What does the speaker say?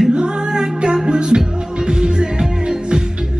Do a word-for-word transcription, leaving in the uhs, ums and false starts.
And all I got was roses.